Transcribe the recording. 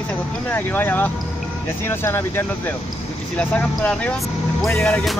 Se acostumbren a que vaya abajo y así no se van a pitear los dedos, porque si la sacan para arriba les puede llegar aquí el